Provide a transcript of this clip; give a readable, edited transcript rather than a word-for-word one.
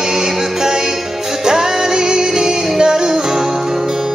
深い二人になる。